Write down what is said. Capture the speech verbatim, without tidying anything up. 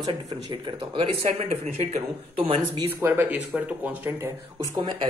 Side differentiate करता हूं। अगर इस साइड में डिफरेंशिएट करूं तो minus b square by a square तो कांस्टेंट है, उसको मैं।